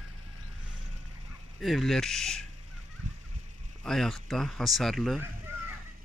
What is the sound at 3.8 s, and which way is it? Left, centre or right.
Speech, centre.